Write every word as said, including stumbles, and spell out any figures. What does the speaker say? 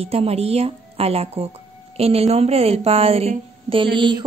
María Alacoque. En el nombre del Padre, del Hijo.